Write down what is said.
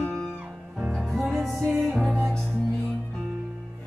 I couldn't see her next to me.